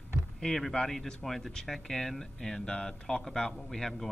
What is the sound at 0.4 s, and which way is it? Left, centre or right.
Speech, centre.